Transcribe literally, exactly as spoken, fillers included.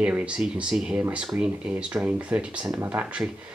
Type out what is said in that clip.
Period. So you can see here my screen is draining thirty percent of my battery.